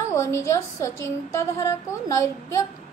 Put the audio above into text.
ଓ ନିଜସ୍ୱ ଚିନ୍ତାଧାରାକୁ।